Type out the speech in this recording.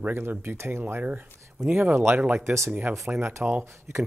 Regular butane lighter. When you have a lighter like this and you have a flame that tall, you can